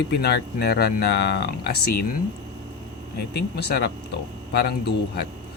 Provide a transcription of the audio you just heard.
Pinartneran ng asin. I think masarap to. Parang duhat.